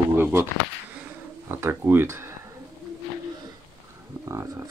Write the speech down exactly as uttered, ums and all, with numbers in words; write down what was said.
Круглый год атакует. Вот.